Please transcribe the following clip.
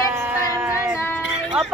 Next time, nanay. Opo.